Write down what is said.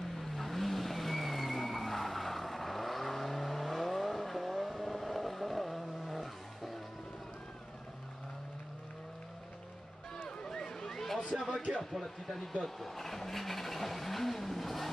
Ancien vainqueur pour la petite anecdote.